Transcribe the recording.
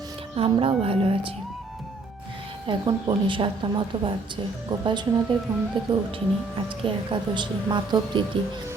আমরাও ভালো আছি। এখন 6:45 মতো বাজছে। গোপাল সোনাদের ঘুম থেকে উঠিনি। আজকে একাদশী, মাধব তিথি।